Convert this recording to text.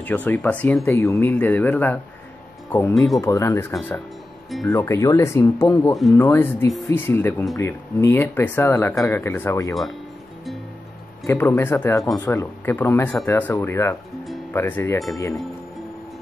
Yo soy paciente y humilde de verdad, conmigo podrán descansar. Lo que yo les impongo no es difícil de cumplir, ni es pesada la carga que les hago llevar. ¿Qué promesa te da consuelo? ¿Qué promesa te da seguridad para ese día que viene?